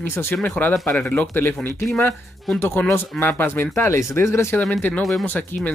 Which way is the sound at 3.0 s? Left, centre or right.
Left.